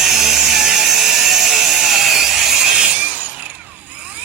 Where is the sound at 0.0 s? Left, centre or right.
Centre.